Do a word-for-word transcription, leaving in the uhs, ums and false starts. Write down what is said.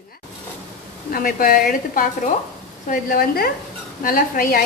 நம்ம இப்போ எடுத்து பார்க்குறோம். ஸோ இதில் வந்து நல்லா ஃப்ரை ஆகி.